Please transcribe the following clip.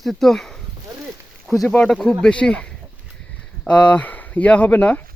অস্তিত্ব খুঁজে পাওয়াটা খুব বেশি ইয়া হবে না।